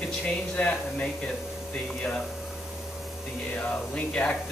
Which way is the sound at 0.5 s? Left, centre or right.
Centre.